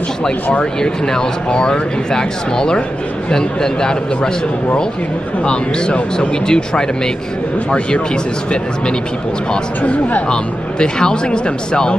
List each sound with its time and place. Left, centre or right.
0.7 s speech: left
5.4 s a man's voice: left
9.8 s speech: left
10.2 s speech: left